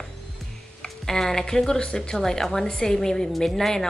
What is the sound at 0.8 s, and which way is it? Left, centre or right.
A woman's voice, centre.